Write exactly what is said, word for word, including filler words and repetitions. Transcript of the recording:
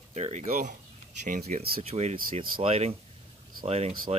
There we go. Chain's getting situated. See it sliding, sliding, sliding.